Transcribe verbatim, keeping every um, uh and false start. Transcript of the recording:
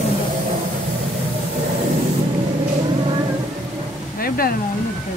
பயப்படாதம்மா, ஒன்றும் இருக்காது.